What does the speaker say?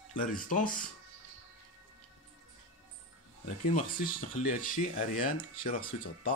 La résistance، لكن ما خصنيش نخلي هادشي عريان، هادشي راه خصو يتغطى.